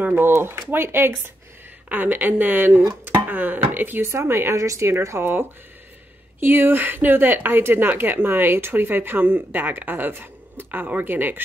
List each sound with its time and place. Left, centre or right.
0.0 s speech: right
6.4 s speech: right